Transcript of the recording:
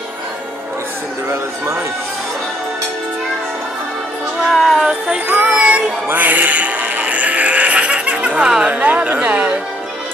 It's Cinderella's mice. Wow, say hi. Wave. Oh, never know.